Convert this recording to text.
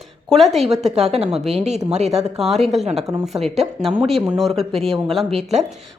குல தெய்வத்துக்காக நம்ம வேண்டி இது மாதிரி ஏதாவது காரியங்கள் நடக்கணும்னு சொல்லிட்டு நம்முடைய முன்னோர்கள் பெரியவங்களாம் வீட்டில்